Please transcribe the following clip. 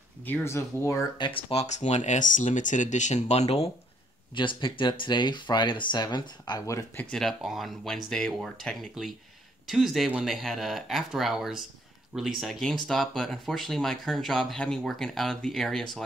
Gears of War Xbox One S limited edition bundle. Just picked it up today, Friday the 7th. I would have picked it up on Wednesday or technically Tuesday when they had a after hours release at GameStop, but unfortunately my current job had me working out of the area, so